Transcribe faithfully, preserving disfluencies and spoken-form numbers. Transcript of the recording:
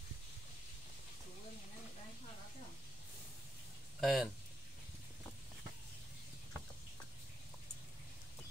An.